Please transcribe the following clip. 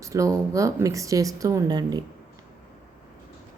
స్లోగా మిక్స్ చేస్తూ ఉండండి.